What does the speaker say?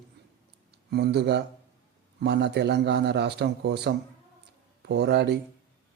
ముందుగా మన తెలంగాణ రాష్ట్రం కోసం పోరాడి.